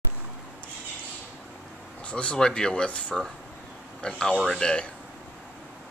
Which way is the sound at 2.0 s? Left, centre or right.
Centre.